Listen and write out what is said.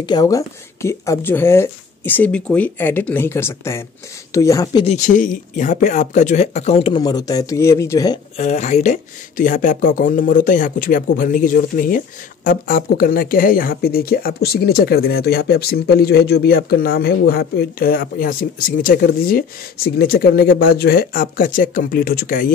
क्या होगा कि अब जो है इसे भी कोई एडिट नहीं कर सकता है। तो यहाँ पे देखिए, यहाँ पे आपका जो है अकाउंट नंबर होता है, तो ये अभी जो है हाइड है। तो यहाँ पे आपका अकाउंट नंबर होता है, यहाँ कुछ भी आपको भरने की ज़रूरत नहीं है। अब आपको करना क्या है, यहाँ पे देखिए आपको सिग्नेचर कर देना है। तो यहाँ पे आप सिंपली जो है जो भी आपका नाम है वो यहाँ पे आप यहाँ सिग्नेचर कर दीजिए। सिग्नेचर करने के बाद जो है आपका चेक कंप्लीट हो चुका है। ये।